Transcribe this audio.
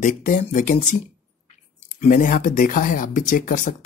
देखते हैं वैकेंसी। मैंने यहाँ पे देखा है, आप भी चेक कर सकते।